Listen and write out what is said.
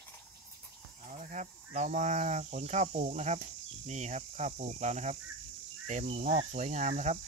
เอาละครับ เรามาขนข้าวปลูกนะครับ นี่ครับข้าวปลูกเรานะครับ เต็มงอกสวยงามนะครับ